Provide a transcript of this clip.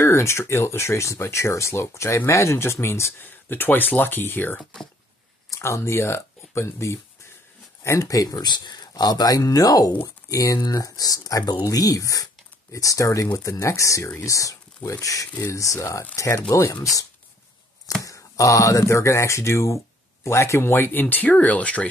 Illustrations by Cheris Loke, which I imagine just means the twice lucky here on the end papers. But I know I believe it's starting with the next series, which is Tad Williams, that they're going to actually do black and white interior illustrations.